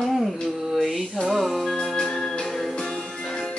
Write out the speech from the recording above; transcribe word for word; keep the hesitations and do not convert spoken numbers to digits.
Người thơ.